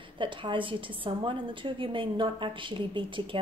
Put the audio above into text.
that ties you to someone, and the two of you may not actually be together.